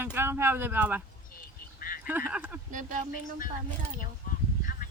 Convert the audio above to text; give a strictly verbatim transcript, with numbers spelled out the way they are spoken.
แก้วน้องแพรวเลยไปเอาไป เดินไปเอาเม็ดน้ำปลาไม่ได้เหรอ?